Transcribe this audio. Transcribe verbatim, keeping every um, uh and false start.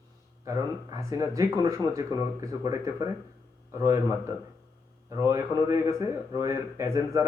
কারণ হাসিনা যে কোনো সময় যে কোনো কিছু ঘটাইতে পারে রয়ের মাধ্যমে। র এখনও রয়ে গেছে, রয়ের এজেন্ট যারা।